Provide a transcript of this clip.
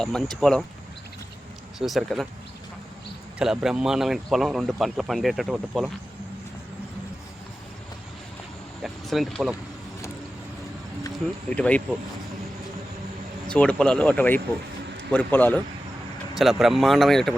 మంచి పొలం చూశారు కదా, చాలా బ్రహ్మాండమైన పొలం, రెండు పంటలు పండేటటువంటి పొలం, ఎక్సలెంట్ పొలం. ఇటువైపు చోడు పొలాలు, అటువైపు వరి పొలాలు, చాలా బ్రహ్మాండమైనటువంటి.